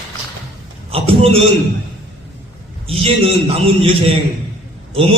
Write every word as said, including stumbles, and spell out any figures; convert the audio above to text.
앞으로는 이제는 남은 여생. 어머.